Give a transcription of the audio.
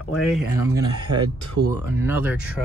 Way, and I'm gonna head to another truck.